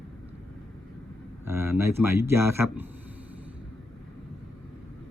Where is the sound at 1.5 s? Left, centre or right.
Centre.